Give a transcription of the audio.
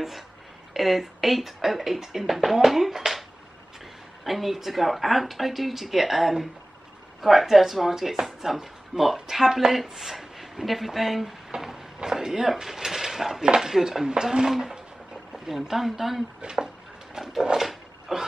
It is 8:08 in the morning. I need to go out, I do, to get, go out there tomorrow to get some more tablets and everything. So yeah, that'll be good and done. Good and done.